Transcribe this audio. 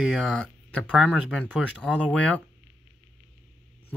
The primer's been pushed all the way up.